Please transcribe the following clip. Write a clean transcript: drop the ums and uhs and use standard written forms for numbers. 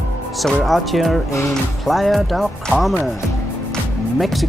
So we're out here in Playa del Carmen, Mexico.